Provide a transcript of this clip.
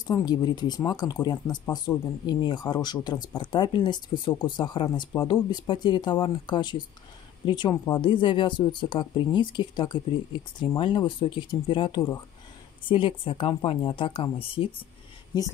Гибрид весьма конкурентоспособен, имея хорошую транспортабельность, высокую сохранность плодов без потери товарных качеств, причем плоды завязываются как при низких, так и при экстремально высоких температурах. Селекция компании Atacama Seeds. Если